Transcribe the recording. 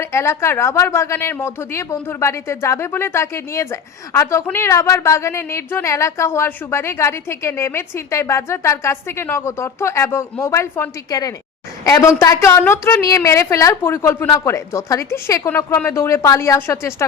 এলাকার রাবার বাগানের মধ্য দিয়ে বন্ধুর বাড়িতে যাবে বলে তাকে নিয়ে যায়। আর তখনই রাবার বাগানের নির্জন এলাকা হওয়ার সুবাদে গাড়ি থেকে নেমে ছিনতাইবাজরা তার কাছ থেকে নগদ অর্থ এবং মোবাইল ফোনটি কেড়ে নেয় এবং তাকে অন্যত্র নিয়ে মেরে ফেলার পরিকল্পনা করে। যথারীতি সে কোনো ক্রমে দৌড়ে পালিয়ে আসার চেষ্টা।